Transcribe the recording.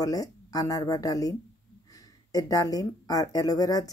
বলে আনার বা ডালিম। এই ডালিম আর অ্যালোভেরা।